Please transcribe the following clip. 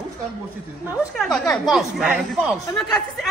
Which kind of bullshit is this? Now, which kind Nah, guy, bounce, man, bounce. Emeka,